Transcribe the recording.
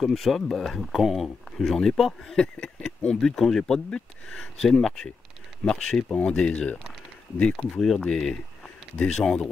Comme ça, quand j'en ai pas, mon but quand j'ai pas de but, c'est de marcher. Marcher pendant des heures, découvrir des endroits.